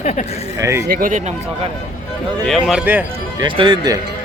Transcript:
ಏಯ್. ಗೊತ್ತೈತೆ ನಮ್ಮ ಸಾವುಕಾರ. ಏನ್ ಮಾಡ್ದೆ? ಎಷ್ಟು ತಂದಿದ್ದೆ?